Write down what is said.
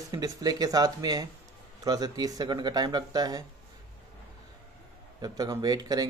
Display के साथ में है। थोड़ा सा 30 सेकंड का टाइम लगता है, जब तक हम वेट करेंगे।